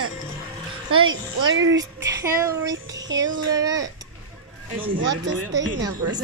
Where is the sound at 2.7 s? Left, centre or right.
Right.